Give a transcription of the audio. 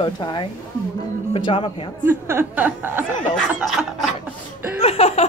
Bow tie, pajama pants, sandals.